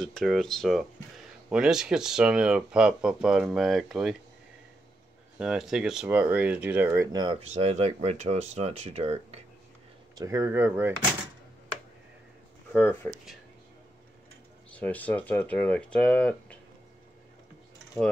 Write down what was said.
Through it, so when this gets done, it'll pop up automatically. And I think it's about ready to do that right now because I like my toast not too dark. So here we go, right? Perfect. So I set that there like that.